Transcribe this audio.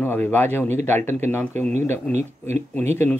अविभाज्य है, उन्हीं के डाल्टन के नाम के उन्हीं के।